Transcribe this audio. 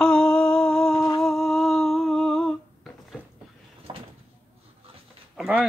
I'm probably